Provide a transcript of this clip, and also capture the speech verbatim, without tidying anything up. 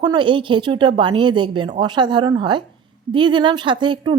কখনো এই খিচুড়িটা বানিয়ে দেখবেন, অসাধারণ হয়। দিয়ে দিলাম সাথে একটু।